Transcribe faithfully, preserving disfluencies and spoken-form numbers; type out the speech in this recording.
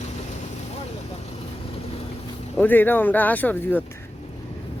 ওই যে এরকম আমরা আসর জিয়ত।